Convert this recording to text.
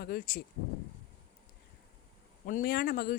மகிழ்ச்சி. உண்மையான மகிழ்ச்சி.